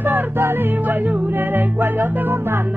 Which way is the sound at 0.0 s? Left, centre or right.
Right.